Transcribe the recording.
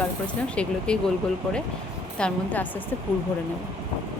বার করেছিলাম সেগুলোকেই গোল গোল করে তার মধ্যে আস্তে আস্তে পুর ভরে নেব।